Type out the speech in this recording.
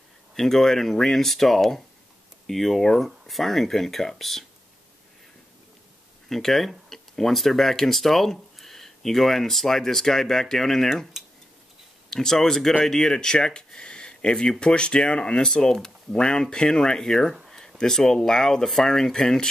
And go ahead and reinstall your firing pin cups. Okay, once they're back installed, you go ahead and slide this guy back down in there. It's always a good idea to check if you push down on this little round pin right here, this will allow the firing pin